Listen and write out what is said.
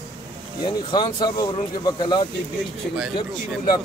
यानी खान साहब और उनके वकला के बीच जब भी मुलाकात।